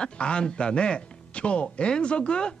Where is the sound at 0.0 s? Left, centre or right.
Left.